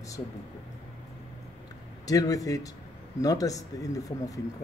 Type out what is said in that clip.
Sobukwe. Deal with it not as in the form of inquiry.